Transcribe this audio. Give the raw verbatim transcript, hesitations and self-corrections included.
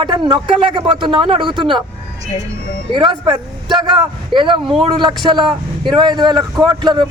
Button నొక్కలేకపోతున్నావు అని అడుగుతున్నా. ఈరోజు పెద్దగా ఏదో మూడు లక్షల ఇరవై ఐదు వేల కోట్ల.